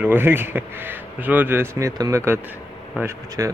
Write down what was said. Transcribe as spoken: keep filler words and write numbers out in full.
Irgi. Žodžiu, esmė tame, kad, aišku, čia.